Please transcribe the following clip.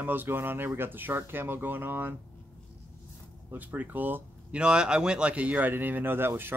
Camos going on there. We got the shark camo going on. Looks pretty cool. You know, I went like a year, I didn't even know that was shark.